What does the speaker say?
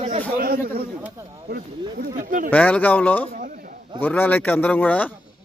పహల్గాంలో గుర్రాలెక్కి అందరం కూడా.